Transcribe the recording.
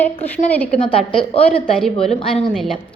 കൃഷ്ണൻ ഇരിക്കുന്ന തട്ട് ഒരു തരി പോലും അനങ്ങുന്നില്ല.